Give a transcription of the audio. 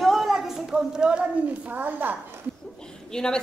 La que se compró la minifalda. Y una vez.